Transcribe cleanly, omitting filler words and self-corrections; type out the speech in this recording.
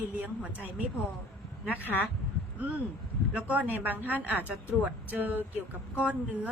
เลี้ยงหัวใจไม่พอนะคะ แล้วก็ในบางท่านอาจจะตรวจเจอเกี่ยวกับก้อนเนื้อ